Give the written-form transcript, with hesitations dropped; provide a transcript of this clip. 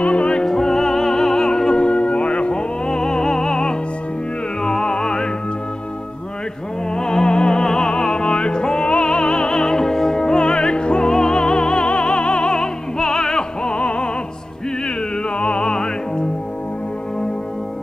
I come, my heart's delight. I come, I come, I come, my heart's delight.